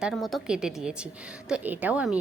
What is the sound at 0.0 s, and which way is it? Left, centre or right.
A woman's voice, centre.